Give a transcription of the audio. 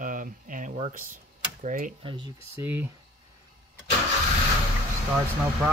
And it works great, as you can see. Starts no problem.